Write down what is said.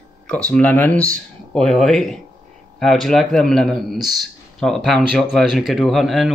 Got some lemons. Oi oi. How do you like them lemons? Like the pound shop version of Good Will Hunting.